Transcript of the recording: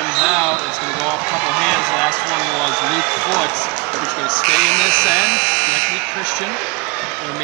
Comes out. It's going to go off a couple hands. Last one was Luke Foote. It's going to stay in this end. Schenectady Christian.